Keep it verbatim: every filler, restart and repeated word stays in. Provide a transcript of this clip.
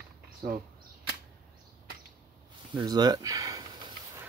So there's that.